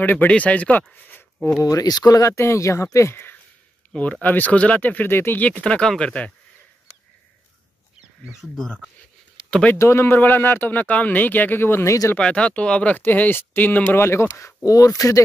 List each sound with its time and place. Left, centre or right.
0.0 s speech: left
0.9 s a sound: left
1.6 s speech: left
2.2 s speech: left
3.9 s speech: centre
5.4 s speech: centre
8.5 s speech: centre
9.8 s speech: left
12.2 s speech: centre
13.0 s speech: left
13.9 s speech: left